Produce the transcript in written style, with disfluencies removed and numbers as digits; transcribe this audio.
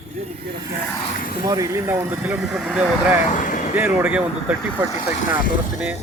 ಇದೇ ಮುಖ್ಯ ರಸ್ತೆ. ಸುಮಾರು ಇಲ್ಲಿಂದ 1 ಕಿಲೋಮೀಟರ್ ಮುಂದೆ ಹೋದರೆ ಇದೇ ರೋಡ್ಗೆ ಒಂದು 30-40 ಸೈಟ್ನ ತೋರಿಸ್ತೀನಿ.